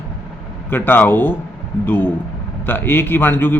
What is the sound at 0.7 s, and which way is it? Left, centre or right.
Speech, left.